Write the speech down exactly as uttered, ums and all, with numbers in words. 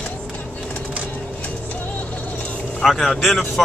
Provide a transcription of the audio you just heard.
I can identify.